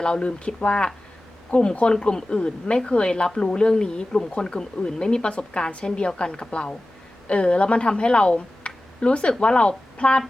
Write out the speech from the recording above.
เราลืมคิดว่า กลุ่มคนกลุ่มอื่น ไม่เคยรับรู้เรื่องนี้ กลุ่มคนกลุ่มอื่น ไม่มีประสบการณ์เช่นเดียวกันกับเรา เออ แล้วมันทำให้เรา รู้สึกว่าเราพลาด